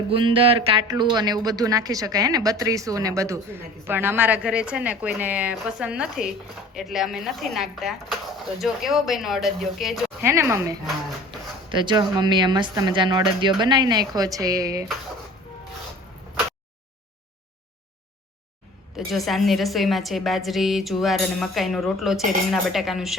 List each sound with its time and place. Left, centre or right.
0.1 s speech: centre
18.9 s speech: centre